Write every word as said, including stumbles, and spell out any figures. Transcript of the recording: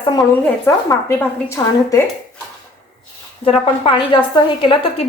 असं मळून घ्यायचं, मग आपली भाकरी छान होते. जर आपण पाणी जास्त हे केलं तर ती.